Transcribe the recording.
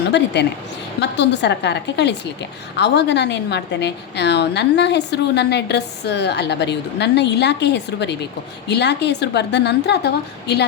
ಬರಿತೇನೆ ಮತ್ತೊಂದು ಸರಕಾರಕ್ಕೆ ಕಳಿಸಲಿಕ್ಕೆ. ಆವಾಗ ನಾನೇನು ಮಾಡ್ತೇನೆ, ನನ್ನ ಹೆಸರು, ನನ್ನ ಅಡ್ರೆಸ್ ಅಲ್ಲ ಬರೆಯುವುದು, ನನ್ನ ಇಲಾಖೆ ಹೆಸರು ಬರೀಬೇಕು. ಇಲಾಖೆ ಹೆಸರು ಬರೆದ ನಂತರ ಅಥವಾ.